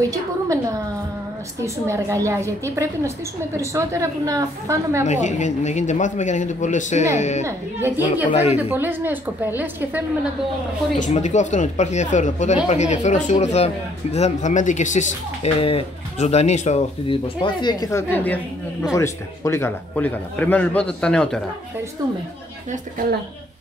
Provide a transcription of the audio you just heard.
Εκεί μπορούμε να στήσουμε αργαλιά, γιατί πρέπει να στήσουμε περισσότερα που να φτάνουμε από όλα. Να γίνεται μάθημα για να γίνονται πολλές. Ναι. Γιατί ενδιαφέρονται πολλές νέες κοπέλες και θέλουμε να το προχωρήσουμε. Το σημαντικό αυτό είναι ότι υπάρχει ενδιαφέρον. Οπότε αν υπάρχει ενδιαφέρον, σίγουρα θα μένετε κι εσείς ζωντανοί σε αυτή την προσπάθεια και θα την προχωρήσετε. Πολύ καλά, πολύ καλά. Περιμένω λοιπόν τα νεότερα. Ευχαριστούμε. Να είστε καλά.